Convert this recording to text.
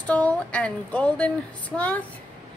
And Golden Sloth.